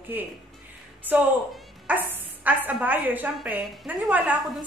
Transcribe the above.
Okay. So, as a buyer, syempre, naniwala ako dun.